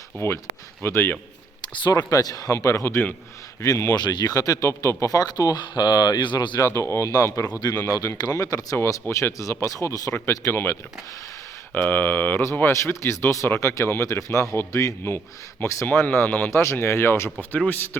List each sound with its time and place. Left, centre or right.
0.1 s speech: left
1.6 s speech: left
3.6 s speech: left
6.6 s speech: left
9.0 s speech: left
9.4 s speech: left
10.5 s speech: left
12.7 s speech: left
15.9 s speech: left
16.5 s speech: left